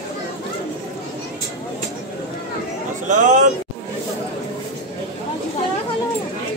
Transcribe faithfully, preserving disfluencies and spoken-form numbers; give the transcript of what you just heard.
Aslam.